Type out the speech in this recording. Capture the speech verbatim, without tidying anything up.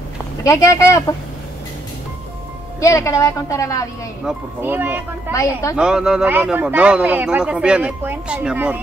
¿Qué queda callado, pues? ¿Quiere que le vaya a contar a la Abigail? No, por favor, no. Sí, vaya a contarle. Vaya, entonces. No, no, no, no, mi amor. No, no, no, no nos conviene. Mi amor.